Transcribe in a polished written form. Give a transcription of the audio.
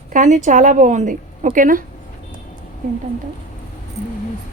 కానీ చాలా బాగుంది. ఓకేనా? ఏంటంటే?